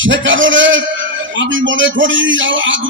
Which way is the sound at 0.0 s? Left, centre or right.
Right.